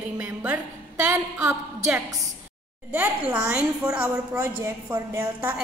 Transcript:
Remember 10 objects. The deadline for our project for Delta.